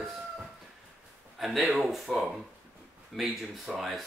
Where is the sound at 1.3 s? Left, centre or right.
Centre.